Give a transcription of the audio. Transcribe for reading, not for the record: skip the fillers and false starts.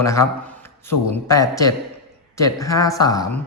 นะครับ 087 753